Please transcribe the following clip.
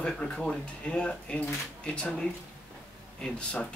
It recorded here in Italy, in Sardinia.